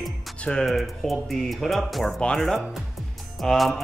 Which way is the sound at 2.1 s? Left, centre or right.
Centre.